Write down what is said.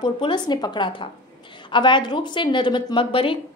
Police ने पकड़ा था। अवैध रूप से निर्मित मकबरे।